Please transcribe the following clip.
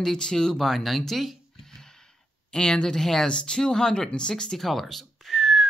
72 by 90, and it has 260 colors.